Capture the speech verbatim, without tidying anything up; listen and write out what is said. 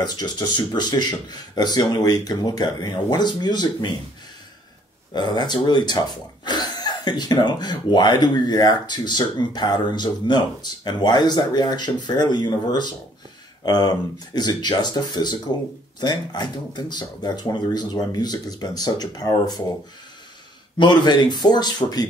That's just a superstition. That's the only way you can look at it. You know, what does music mean? Uh, that's a really tough one. You know, why do we react to certain patterns of notes? And why is that reaction fairly universal? Um, is it just a physical thing? I don't think so. That's one of the reasons why music has been such a powerful motivating force for people.